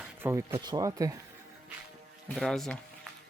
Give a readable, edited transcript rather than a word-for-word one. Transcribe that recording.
Повідпочивати одразу.